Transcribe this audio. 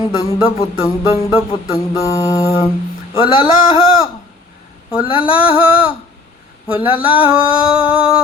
Dong do putong dong do putong dong. Olala ho, olala ho, olala ho.